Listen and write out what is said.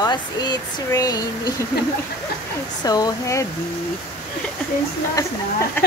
It's raining so heavy. Since last night.